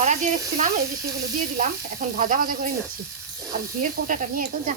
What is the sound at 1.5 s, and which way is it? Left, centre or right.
Speech, right.